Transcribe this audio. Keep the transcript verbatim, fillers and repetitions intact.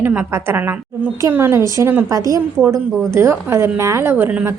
நம்ம பார்த்துடலாம். ஒரு முக்கியமான விஷயம், நம்ம பதியம் போடும்போது அது மேலே ஒரு நம்ம.